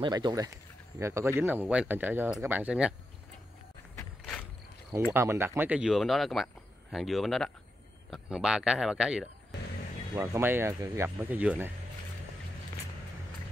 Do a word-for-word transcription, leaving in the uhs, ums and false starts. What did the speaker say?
Mấy bẫy chuột đây. Rồi có có dính nào mình quay lại cho các bạn xem nha. Hôm qua mình đặt mấy cái dừa bên đó đó các bạn, hàng dừa bên đó đó, đặt ba cái hai ba cái gì đó. Và có mấy gặp mấy cái dừa này.